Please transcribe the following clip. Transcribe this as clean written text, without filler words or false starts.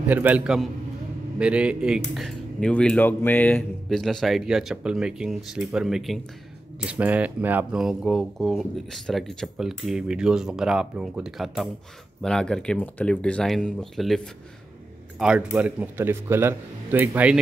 फिर welcome मेरे एक न्यू व्लॉग में, बिज़नेस आइडिया चप्पल making, sleeper making, जिसमें मैं आप लोगों को इस तरह की चप्पल की वीडियोस वगैरह आप लोगों को दिखाता हूँ बना करके, मुख्तलिफ़ डिज़ाइन, मुख्तलिफ़ आर्ट वर्क, मुख्तलिफ़ कलर। तो एक भाई ने।